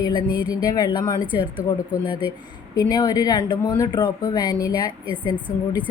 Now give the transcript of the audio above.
ഇളനീരിന്റെ വെള്ളമാണ് ചേർത്ത് കൊടുക്കുന്നത്. പിന്നെ ഒരു 2-3 ഡ്രോപ്പ് വാനില എസൻസും കൂടി.